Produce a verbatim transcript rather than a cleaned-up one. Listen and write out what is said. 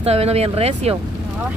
Está viendo bien recio.